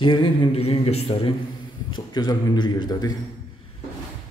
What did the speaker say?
Yerinin hündürlüyünü göstərim. Çox gözəl hündür yerdədir.